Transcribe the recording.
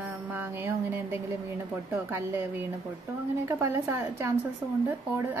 മാങ്ങയോ അങ്ങനെ എന്തെങ്കിലും വീണ് പൊട്ടോ കല്ല് വീണ് പൊട്ടോ അങ്ങനെയൊക്കെ പല ചാൻസസും ഉണ്ട്. ഓട്.